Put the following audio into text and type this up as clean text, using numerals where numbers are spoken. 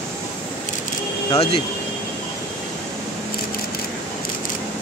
Shaji.